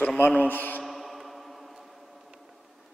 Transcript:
Hermanos,